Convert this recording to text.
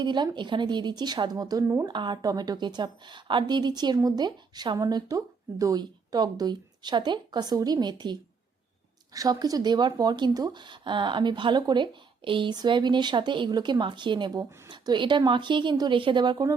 দিলাম। এখানে দিয়ে দিচ্ছি স্বাদ মতো নুন আর টমেটো কেচাপ, আর দিয়ে দিচ্ছি এর মধ্যে সামান্য একটু দই, টক দই, সাথে কসৌরি মেথি। সব কিছু দেওয়ার পর কিন্তু আমি ভালো করে এই সয়াবিনের সাথে এগুলোকে মাখিয়ে নেব। তো এটা মাখিয়ে কিন্তু রেখে দেওয়ার কোনো